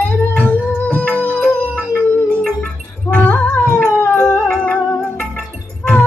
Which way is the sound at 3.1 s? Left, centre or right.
Left.